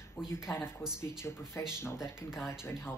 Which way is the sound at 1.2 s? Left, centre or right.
Left.